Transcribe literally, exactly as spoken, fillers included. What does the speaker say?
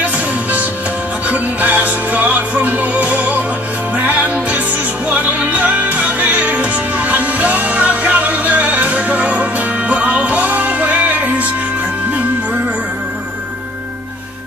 Kisses. I couldn't ask God for more. Man, this is what love is. I know I've gotta let her go, but I'll always remember.